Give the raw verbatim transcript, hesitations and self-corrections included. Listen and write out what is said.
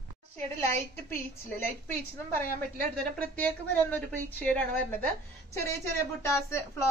Shade light പീച്ചില്, light peach എന്നും പറയാൻ പറ്റില്ല, ഒരു തരം പ്രത്യേക തരം ഒരു പീച്ച് ഷെയ്ഡാണ് വരുന്നത്. ചെറിയ ചെറിയ ബുട്ടാസ് ഫ്ലോ.